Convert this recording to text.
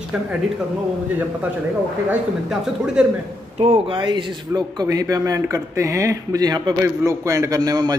Time edit करूँगा वो मुझे जब पता चलेगा। ओके गाइस, तो मिलते हैं आपसे थोड़ी देर में। तो गाइस इस व्लॉग को यहीं पे हम एंड करते हैं। मुझे यहाँ पे भाई व्लॉग को एंड करने में मजा।